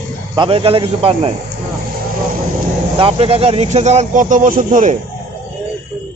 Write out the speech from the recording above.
বাপের কালে কিছু পান নাই। তা আপনি কাকা রিক্সা চালান কত বছর ধরে?